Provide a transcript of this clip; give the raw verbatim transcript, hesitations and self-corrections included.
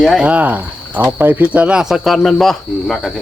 อ่า เอาไปพิจารณาสกอนแมันบ่ อืมมากกัน